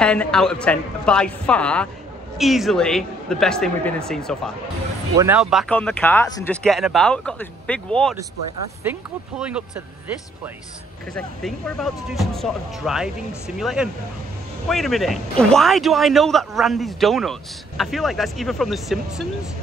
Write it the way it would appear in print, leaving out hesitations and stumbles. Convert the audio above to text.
10 out of 10. By far, easily the best thing we've been and seen so far. We're now back on the carts and just getting about. We've got this big water display, and I think we're pulling up to this place because I think we're about to do some sort of driving simulator. And wait a minute, why do I know that Randy's Donuts? I feel like that's either from The Simpsons.